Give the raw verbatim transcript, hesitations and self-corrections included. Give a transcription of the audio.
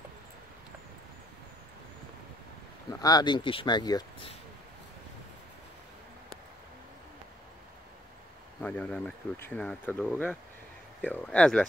Na, Ádink is megjött. Nagyon remekül csinálta dolgát. Jó, ez lesz.